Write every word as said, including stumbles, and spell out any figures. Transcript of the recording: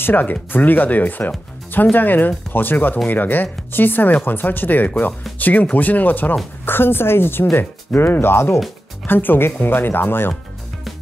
확실하게 분리가 되어 있어요. 천장에는 거실과 동일하게 시스템 에어컨 설치되어 있고요. 지금 보시는 것처럼 큰 사이즈 침대를 놔도 한쪽에 공간이 남아요.